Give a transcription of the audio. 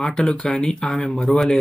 మాటలు కాని ఆమె మరువలేదు.